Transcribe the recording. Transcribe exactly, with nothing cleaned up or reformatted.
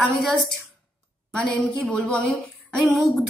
আমি জাস্ট মানে আমি কি বলবো, আমি আমি মুগ্ধ।